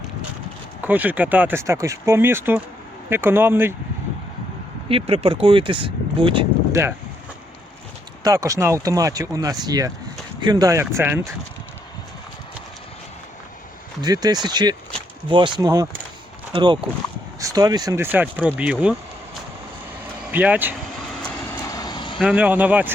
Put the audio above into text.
Хочуть кататись також по місту, економний і припаркуєтесь будь-де. Також на автоматі у нас є Hyundai Accent 2008 року. 180 пробігу, 5, на нього нова.